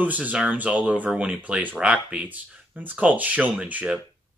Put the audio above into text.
Moves his arms all over when he plays rock beats. It's called showmanship.